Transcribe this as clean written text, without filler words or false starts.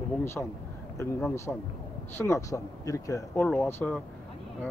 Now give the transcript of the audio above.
도봉산, 금강산, 승학산 이렇게 올라와서.